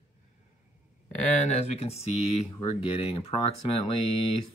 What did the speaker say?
And as we can see, we're getting approximately